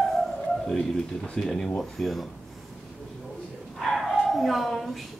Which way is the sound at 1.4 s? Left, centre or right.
Centre.